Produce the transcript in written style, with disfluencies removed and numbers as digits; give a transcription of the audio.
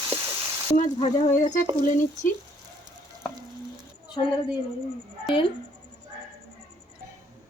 মাছ ভাজা হয়ে গেছে, তুলে নিচ্ছি। সন্ধ্যাটা দিয়ে তেল।